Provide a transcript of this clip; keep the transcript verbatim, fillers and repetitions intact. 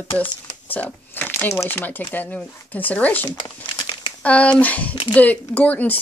This. So anyways, you might take that into consideration. Um, the Gorton.